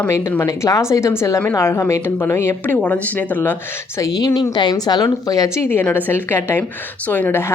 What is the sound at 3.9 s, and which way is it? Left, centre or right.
Speech, left.